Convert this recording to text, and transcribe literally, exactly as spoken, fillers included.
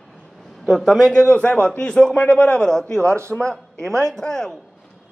તો તમે કહેજો સાહેબ, અતિ શોક માટે બરાબર, અતિ હર્ષમાં એમાંય થાય આવું.